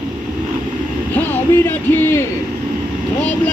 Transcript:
5 วินาที พร้อม